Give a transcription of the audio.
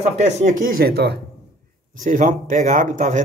Essa pecinha aqui, gente, ó. Vocês vão pegar, botar